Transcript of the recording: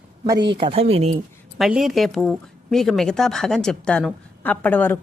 మరి ఈ కథ విని మళ్ళీ రేపు మీకు మిగతా భాగం చెప్తాను. అప్పటి వరకు.